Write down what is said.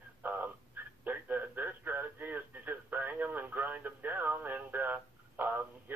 Their strategy is to just bang them and grind them down and